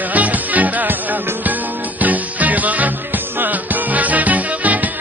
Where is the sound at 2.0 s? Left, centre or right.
Right.